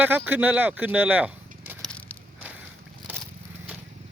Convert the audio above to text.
แล้วครับขึ้นเนินแล้วขึ้นเนินแล้ว